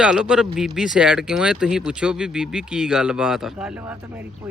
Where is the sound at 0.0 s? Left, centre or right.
Centre.